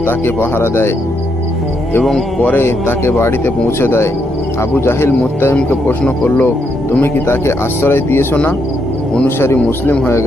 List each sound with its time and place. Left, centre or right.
0.0 s speech: left
2.6 s speech: left
6.2 s speech: left
7.8 s speech: left
9.4 s speech: left